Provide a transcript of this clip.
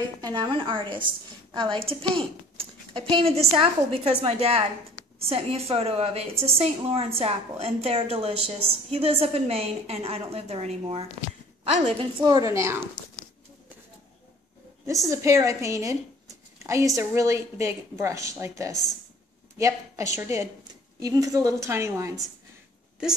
And I'm an artist. I like to paint. I painted this apple because my dad sent me a photo of it. It's a St. Lawrence apple, and they're delicious. He lives up in Maine, and I don't live there anymore. I live in Florida now. This is a pear I painted. I used a really big brush like this. Yep, I sure did, even for the little tiny lines. This